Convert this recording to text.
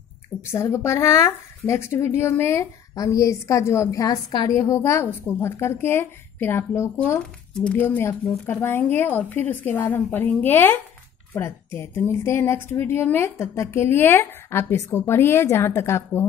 उपसर्ग पढ़ा। Next video में हम ये इसका जो अभ्यास कार्य होगा उसको भर करके फिर आप लोगों को वीडियो में अपलोड करवाएंगे और फिर उसके बाद हम पढ़ेंगे प्रत्यय। तो मिलते हैं नेक्स्ट वीडियो में, तब तक के लिए आप इसको पढ़िए जहाँ तक आपको।